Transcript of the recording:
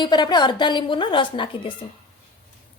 ઉપર આપણે અડધા લીંબુનો રસ નાખી દઈશું.